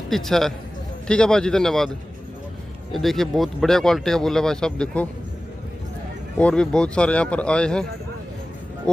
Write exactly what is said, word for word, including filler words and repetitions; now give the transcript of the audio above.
अच्छा है, ठीक है भाई जी, धन्यवाद। ये देखिए बहुत बढ़िया क्वालिटी का बुल है भाई साहब, देखो और भी बहुत सारे यहाँ पर आए हैं।